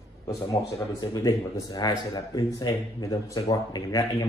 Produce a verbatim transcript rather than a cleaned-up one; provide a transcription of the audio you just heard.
Cơ sở một sẽ là bến xe Mỹ Đình và cơ sở hai sẽ là bến xe miền Đông Sài Gòn anh em nhé. Anh em.